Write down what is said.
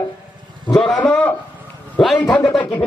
Jorano lai thangkhe tai kiphil.